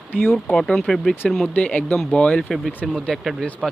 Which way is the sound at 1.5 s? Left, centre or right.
Left.